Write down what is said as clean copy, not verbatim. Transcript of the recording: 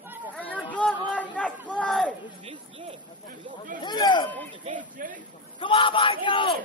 Hey, you're good, Lane. Next play. Hit him. Come on, Michael.